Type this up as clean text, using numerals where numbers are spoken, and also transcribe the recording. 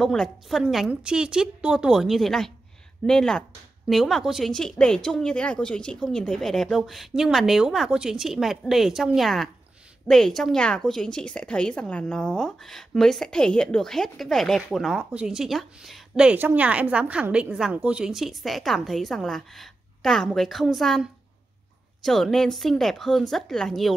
Bông là phân nhánh chi chít tua tủa như thế này. Nên là nếu mà cô chú anh chị để chung như thế này, cô chú anh chị không nhìn thấy vẻ đẹp đâu. Nhưng mà nếu mà cô chú anh chị mà để trong nhà cô chú anh chị sẽ thấy rằng là nó mới sẽ thể hiện được hết cái vẻ đẹp của nó cô chú anh chị nhé. Để trong nhà em dám khẳng định rằng cô chú anh chị sẽ cảm thấy rằng là cả một cái không gian trở nên xinh đẹp hơn rất là nhiều.